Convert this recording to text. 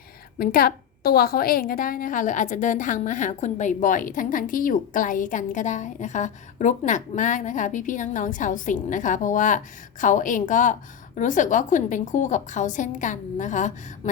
เหมือนกับตัวเขาเองก็ได้นะคะ หรืออาจจะเดินทางมาหาคุณบ่อยๆ ทั้งๆที่อยู่ไกลกันก็ได้นะคะ รุกหนักมากนะคะ พี่ๆน้องๆชาวสิงห์นะคะ เพราะว่าเขาเองก็รู้สึกว่าคุณเป็นคู่กับเขาเช่นกันนะคะ